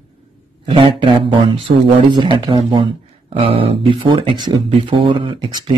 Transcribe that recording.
Rat trap bond. So what is rat trap bond? Before explaining